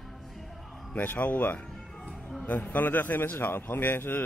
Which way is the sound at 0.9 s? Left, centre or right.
Left.